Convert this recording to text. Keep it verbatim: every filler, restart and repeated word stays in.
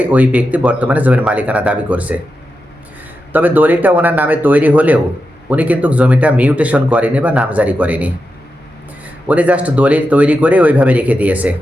ওই ব্যক্তি বর্তমানে জমির মালিকানা দাবি করছে। তবে দলিলটা ওনার নামে তৈরি হলেও উনি কিন্তু জমিটা মিউটেশন করেনি বা নামজারি করেনি, উনি জাস্ট দলিল তৈরি করে ওইভাবে রেখে দিয়েছে।